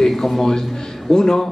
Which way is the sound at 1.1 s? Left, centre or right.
Left.